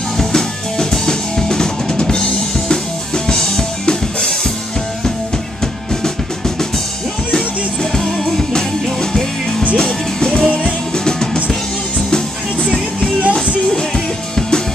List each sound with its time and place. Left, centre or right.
0.2 s drum kit: centre
7.3 s music: centre
9.8 s music: centre
13.7 s music: centre